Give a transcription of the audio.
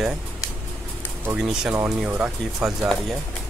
है, ignition on नहीं हो रहा, की फंस जा रही है।